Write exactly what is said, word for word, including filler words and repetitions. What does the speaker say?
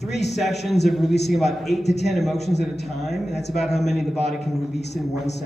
Three sessions of releasing about eight to ten emotions at a time, and that's about how many the body can release in one session.